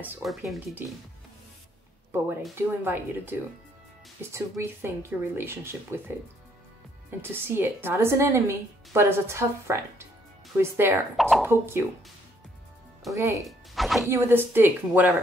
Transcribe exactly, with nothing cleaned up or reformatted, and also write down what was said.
S or P M D D. But what I do invite you to do is to rethink your relationship with it and to see it not as an enemy, but as a tough friend who is there to poke you, okay, hit you with a stick, whatever.